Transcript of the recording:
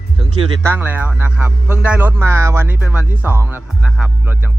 ถึงคิวติดตั้งแล้วนะครับ เพิ่งได้รถมาวันนี้เป็นวันที่2แล้วนะครับ รถยัง